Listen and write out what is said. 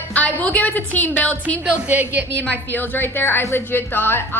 I will give it to Team Bill. Team Bill did get me in my feels right there. I legit thought